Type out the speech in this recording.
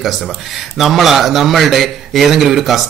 Customer. നമ്മളുടെ ഏതെങ്കിലും ഒരു